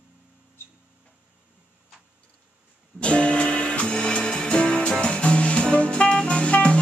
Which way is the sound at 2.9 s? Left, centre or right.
Left.